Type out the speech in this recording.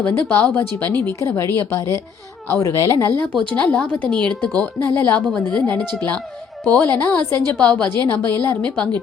வந்து பாவ் பாஜி பண்ணி விற்கிற வழியை பாரு. ஒரு வேளை நல்லா போச்சுன்னா லாபத்தை நீ எடுத்துக்கோ, நல்ல லாபம் வந்தது நினைச்சுக்கலாம். போலனா செஞ்ச பாவ் பாஜியை நம்ம எல்லாருமே பங்கிட்டு.